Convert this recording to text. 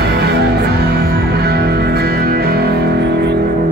(no speech)